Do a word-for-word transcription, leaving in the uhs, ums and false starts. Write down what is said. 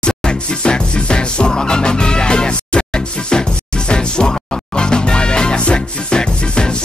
sexy, sexy, sensual. Cuando me mira ella es sexy, sexy, sensual. Cuando se mueve ella es sexy, sexy, sensual.